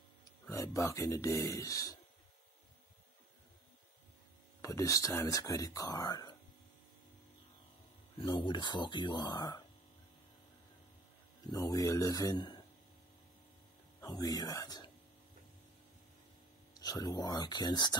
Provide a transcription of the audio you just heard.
Like back in the days. But this time it's credit card. Know who the fuck you are. Know where you're living and where you're at. So the war can start.